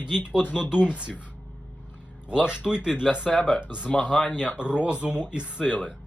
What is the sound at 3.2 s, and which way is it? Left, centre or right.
Speech, left.